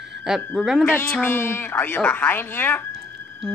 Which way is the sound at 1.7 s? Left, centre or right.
Left.